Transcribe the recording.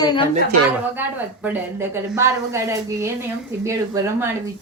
નથી આવ્યા. વગાડવા જ પડે, એટલે 12 વગાડવા ગઈ એને એમથી બેડ ઉપર રમાડવી.